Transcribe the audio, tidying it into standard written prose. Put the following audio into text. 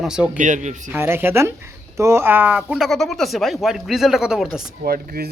আছে, ওকে। BRBFC। হ্যাঁ, রেখে দেন। তো কোনটা কত পড়তেছে ভাই? হোয়াইট গ্রিজেলটা কত পড়তেছে? হোয়াইট।